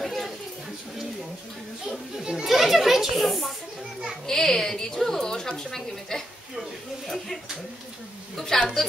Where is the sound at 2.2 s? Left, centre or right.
Centre.